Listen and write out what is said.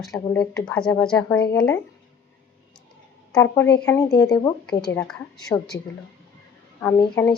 মশলাগুলো একটু ভাজা ভাজা হয়ে গেলে তারপরে এখানে দিয়ে দেব কেটে রাখা সবজিগুলো। আমি এখানে